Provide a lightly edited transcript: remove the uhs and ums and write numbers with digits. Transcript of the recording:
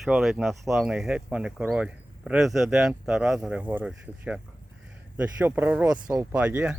Очолить наш славний гетьман і король, президент Тарас Григорович Шевченко. За що пророцтво УПА є?